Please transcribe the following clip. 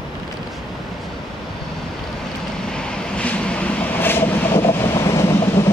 (no speech)